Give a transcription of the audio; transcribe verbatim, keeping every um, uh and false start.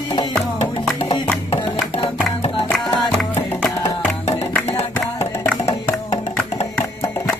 ہوشی۔